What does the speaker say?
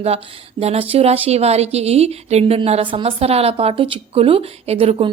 ధనస్సు రాశి వారికి 2.5 సంవత్సరాల పాటు చిక్కులు ఎదుర్కొంటారు.